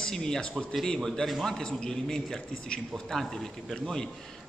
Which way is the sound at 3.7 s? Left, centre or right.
Centre.